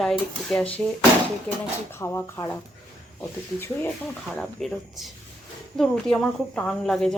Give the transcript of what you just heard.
Direct গ্যাসে সেকে নাকি খাওয়া খারাপ, কত কিছুই এখন খারাপ বেরোচ্ছে। কিন্তু রুটি আমার খুব টান লাগে।